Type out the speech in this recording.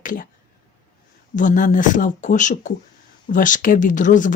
Вона несла в кошику важке відро з